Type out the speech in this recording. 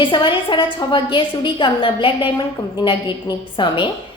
સવારે 6:30 વાગ્યે સુડી ગામના બ્લેક ડાયમંડ કંપનીના ગેટની સામે.